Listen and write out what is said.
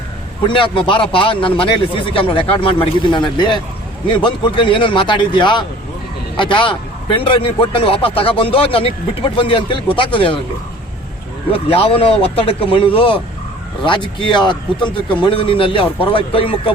ಪುಣ್ಯಾತ್ಮ ಬಾರಪ್ಪ, ನನ್ನ ಮನೆಯಲ್ಲಿ CC camera record ಮಾಡಿ ಮಡಗಿದ್ದೀನಿ ನಾನಲ್ಲಿ. ನೀನು ಬಂದು ಕುಳ್ಕೊಂಡು ಏನೇನು ಮಾತಾಡಿದ್ಯಾ, ಆಯ್ತಾ? ಪೆನ್ ಡ್ರೈವ್ ನೀನು ಕೊಟ್ಟು ನಾನು ವಾಪಸ್ ತಗೊಬಂದು ನನಗೆ ಬಿಟ್ಬಿಟ್ಟು ಬಂದಿ ಅಂತೇಳಿ ಗೊತ್ತಾಗ್ತದೆ ಅದರಲ್ಲಿ. ಇವತ್ತು ಯಾವನೋ ಒತ್ತಡಕ್ಕೆ ಮಣಿದು, ರಾಜಕೀಯ ಕುತಂತ್ರಕ್ಕೆ ಮಣಿದು ನೀನಲ್ಲಿ ಅವ್ರ ಪರವಾಗಿ ಕೈ ಮುಕ್ಕ.